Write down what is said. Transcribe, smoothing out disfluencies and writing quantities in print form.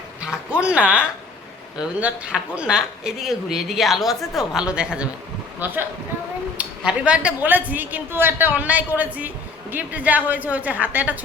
ঠাকুর না, রবীন্দ্রনাথ ঠাকুর না। এদিকে ঘুরি, এদিকে আলো আছে তো ভালো দেখা যাবে। বসো। হ্যাপি বার্থডে বলেছি, কিন্তু একটা অন্যায় করেছি। গিফট যা হয়েছে হয়েছে, হাতে একটা।